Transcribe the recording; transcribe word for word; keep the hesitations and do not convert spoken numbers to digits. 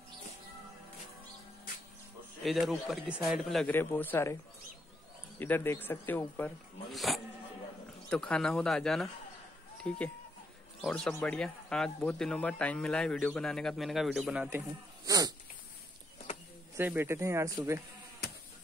इधर ऊपर की साइड में लग रहे हैं बहुत सारे, इधर देख सकते हो ऊपर। तो खाना हो तो आ जाना, ठीक है। और सब बढ़िया। आज बहुत दिनों बाद टाइम मिला है वीडियो बनाने का, तो मैंने कहा वीडियो बनाते हैं। ऐसे ही बैठे थे यार सुबह।